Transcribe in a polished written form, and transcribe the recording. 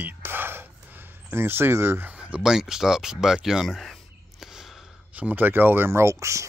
And you can see there, the bank stops back yonder. So I'm gonna take all them rocks.